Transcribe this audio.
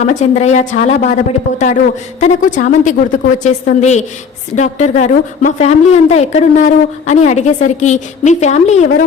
రామచంద్రయ్య చాలా బాధపడిపోతాడు. తనకు చామంతి గుర్తుకు వచ్చేస్తుంది. డాక్టర్ గారు, మా ఫ్యామిలీ అంతా ఎక్కడున్నారు అని అడిగేసరికి మీ ఫ్యామిలీ ఎవరో